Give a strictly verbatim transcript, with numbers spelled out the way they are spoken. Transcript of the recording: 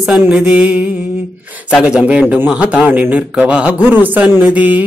சந்நிதி. சகஜம் வேண்டுமா தானே நிற்கவா குரு சந்நிதி.